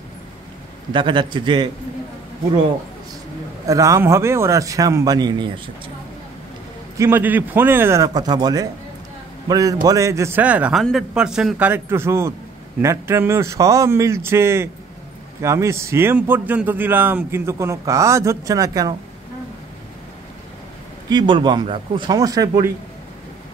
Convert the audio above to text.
দেখা যাচ্ছে যে পুরো রাম হবে, ওরা শ্যাম বানিয়ে নিয়ে এসেছে। কিংবা যদি ফোনে যারা কথা বলে, বলে যে স্যার 100% কারেক্ট ওষুধ, ন্যাট্রামিও সব মিলছে, আমি সিএম পর্যন্ত দিলাম, কিন্তু কোনো কাজ হচ্ছে না কেন? কি বলবো, আমরা খুব সমস্যায় পড়ি।